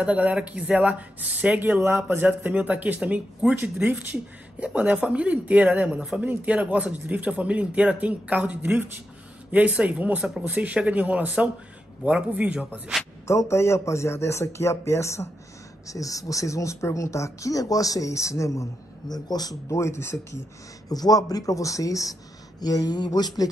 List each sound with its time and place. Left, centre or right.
0.0 s speech: right
13.5 s speech: left
15.9 s speech: left
19.8 s speech: left
20.9 s speech: left
22.6 s a sound: left